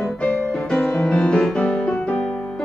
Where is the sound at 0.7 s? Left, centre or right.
Centre.